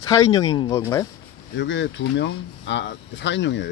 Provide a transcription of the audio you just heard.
4인용인 건가요? 이게 2명, 4인용이에요.